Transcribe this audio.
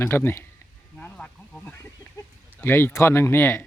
นะครับนี่ งานหลักของผม เหลืออีกท่อนหนึ่งนี่